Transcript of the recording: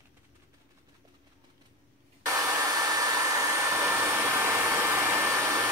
(no speech)